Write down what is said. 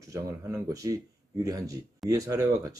주장을 하는 것이 유리한지, 위의 사례와 같이.